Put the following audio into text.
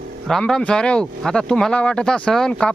राम राम सोयऱ्याव. आता तुम्हाला वाटत असन का.